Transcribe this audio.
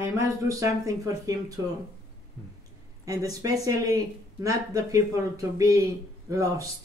I must do something for him too. And especially not the people to be lost.